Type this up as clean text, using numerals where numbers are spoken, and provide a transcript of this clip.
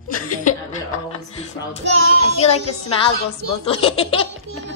And then I will always be proud of you. I feel like the smile goes both ways.